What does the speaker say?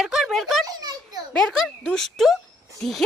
বের কর, বের কর, বের কর, দুষ্টু। দেখে।